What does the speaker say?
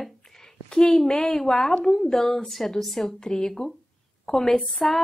que, em meio à abundância do seu trigo, começava